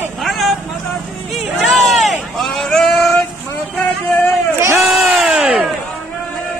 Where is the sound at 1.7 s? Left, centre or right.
Centre.